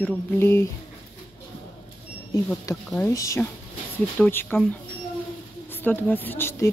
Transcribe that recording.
Рублей. И вот такая еще цветочком 124.